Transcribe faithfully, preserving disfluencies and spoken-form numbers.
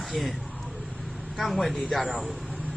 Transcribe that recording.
ကျင်ကန့်ကွက်နေကြတာကို။